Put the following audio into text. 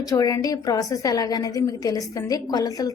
చూడండి, ఈ ప్రాసెస్ ఎలాగనేది మీకు తెలుస్తుంది. కొలతలు.